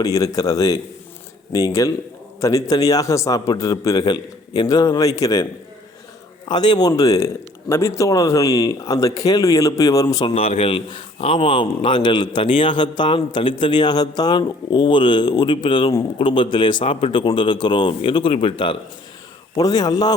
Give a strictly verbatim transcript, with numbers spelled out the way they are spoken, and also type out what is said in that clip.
இருக்கிறது? நீங்கள் தனித்தனியாக சாப்பிட்டிருப்பீர்கள் என்று நான் நினைக்கிறேன். அதே போன்று நபித்தோழர்கள் அந்த கேள்வி எழுப்பியவரும் சொன்னார்கள், ஆமாம், நாங்கள் தனியாகத்தான் தனித்தனியாகத்தான் ஒவ்வொரு உறுப்பினரும் குடும்பத்திலே சாப்பிட்டு கொண்டிருக்கிறோம் என்று குறிப்பிட்டார். உடனே அல்லாஹ்.